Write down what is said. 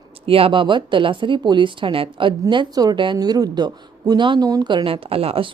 याबाबत तलासरी पोलीस ठाण्यात अज्ञात चोरट्यांविरुद्ध गुन्हा नोंद करण्यात आला असून.